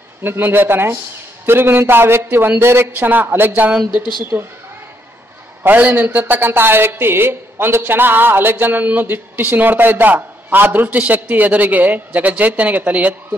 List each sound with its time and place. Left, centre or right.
0.2 s a woman's voice: right
3.0 s a woman's voice: right
5.8 s a woman's voice: right